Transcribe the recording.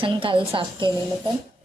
काल साफ केलेलं पण.